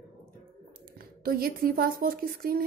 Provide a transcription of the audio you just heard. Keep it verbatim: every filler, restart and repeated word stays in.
तो ये three phosphorus की स्क्रीन है।